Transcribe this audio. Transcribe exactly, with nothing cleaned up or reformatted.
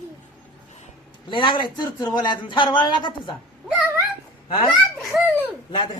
लय लागलाय चुरचुर बोलाय, अजून झार वाळला का तुझा? हा, लाद.